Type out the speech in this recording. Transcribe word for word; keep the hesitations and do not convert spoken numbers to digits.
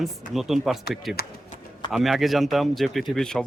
নতুন পার্সপেক্টিভ। আমি আগে জানতাম যে পৃথিবীর সব।